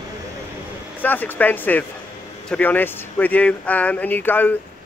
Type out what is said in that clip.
So that's expensive, to be honest with you. And you go